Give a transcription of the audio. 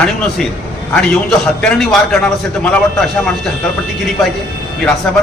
जाणीव नसेल आणि येऊन जर हत्यारांनी वार करणार असेल, तर मला वाटतं अशा माणसाची हकालपट्टी केली पाहिजे. मी राजसाहेबांना.